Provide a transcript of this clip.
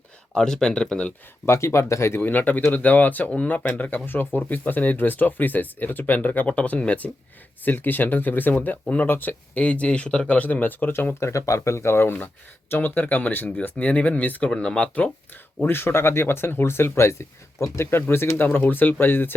আর হচ্ছে প্যান্টের প্যানেল। বাকি পার্ট দেখাই দিব। ইনারটা ভিতরে দেওয়া আছে, ওন্না, প্যান্টের কাপড় সহ 4 পিস পাচ্ছেন। এই ড্রেসটাও ফ্রি সাইজ। এটা হচ্ছে প্যান্টের কাপড়টা পাচ্ছেন ম্যাচিং সিল্কি শ্যান্টেন ফেব্রিক্সের মধ্যে। ওন্নাটা হচ্ছে এই যে এই সুতার কালার সাথে ম্যাচ করে চমৎকার একটা পার্পেল কালার ওন্না। চমৎকার কম্বিনেশন ভিউয়ার্স, নিয়ে নেবেন, মিস করবেন না। মাত্র 1900 টাকা দিয়ে পাচ্ছেন হোলসেল প্রাইসে। প্রত্যেকটা ড্রেসে কিন্তু আমরা হোলসেল প্রাইসে দিচ্ছি।